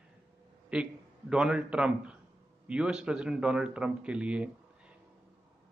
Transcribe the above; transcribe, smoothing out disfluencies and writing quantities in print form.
एक Donald Trump, US president Donald Trump के लिए।